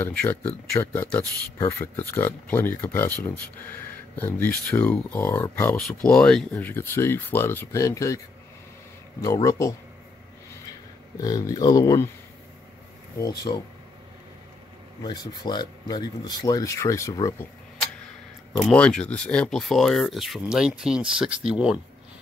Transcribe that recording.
And check that. That's perfect. It's got plenty of capacitance. And these two are power supply, as you can see, flat as a pancake, no ripple. And the other one also nice and flat, not even the slightest trace of ripple. Now mind you, this amplifier is from 1961.